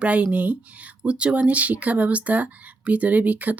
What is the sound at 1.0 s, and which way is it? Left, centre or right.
Speech, right.